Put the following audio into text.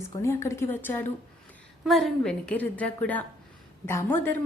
తీసుకుని అక్కడికి వచ్చాడు. వరుణ్ వెనకే రుద్ర కూడా. దామోదర్.